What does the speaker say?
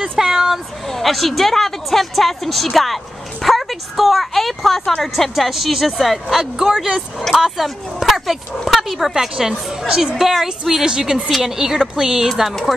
Pounds, and she did have a temp test and she got perfect score, A+ on her temp test. She's just a gorgeous, awesome, perfect puppy perfection. She's very sweet, as you can see, and eager to please. Of course,